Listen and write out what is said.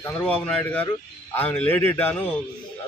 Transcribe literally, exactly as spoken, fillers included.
చంద్రబాబు నాయుడు గారు ఆమెను లేడీ డాను.